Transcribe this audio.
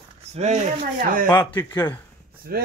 Sve, Nema ja. Patike. Sve.